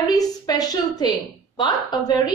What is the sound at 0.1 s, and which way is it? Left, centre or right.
A woman's voice, centre.